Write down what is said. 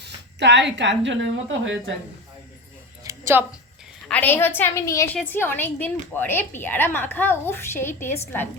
তাই কাঞ্চনের মতো হয়েছে। চপ। আর এই হচ্ছে আমি নিয়ে এসেছি অনেক দিন পরে পেয়ারা মাখা, উফ সেই টেস্ট লাগছে।